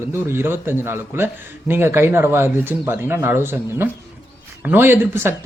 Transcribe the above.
ஒரு 25 நாளுக்குள்ளே நீங்கள் கை நடவாக இருந்துச்சுன்னு பார்த்தீங்கன்னா நடவு செஞ்சிடணும். நோய் எதிர்ப்பு சக்தி.